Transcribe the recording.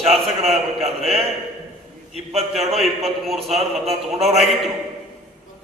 ಶಾಸಕರಾಗಬೇಕಾದ್ರೆ 22-23 ಸಾವಿರ ಮತ ತಗೊಂಡವರಾಗಿದ್ರು.